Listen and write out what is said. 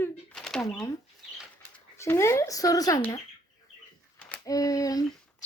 Tamam. Şimdi soru sende.